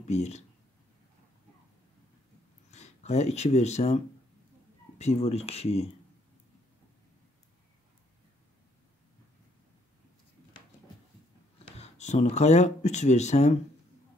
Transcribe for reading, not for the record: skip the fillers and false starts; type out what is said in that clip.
1. K'ya 2 versəm pi vur 2. Sonra K'ya 3 versəm.